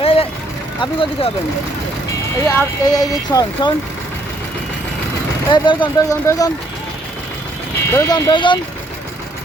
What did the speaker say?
এই আপনি কোথায় যাবেন? এই আর এই এই শোন শোন, এই বেরোন বেরোন বেরোন বেরোন বেরোন।